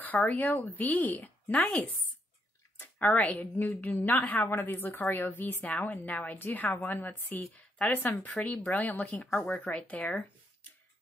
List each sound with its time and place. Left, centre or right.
0.3 s a woman's voice: left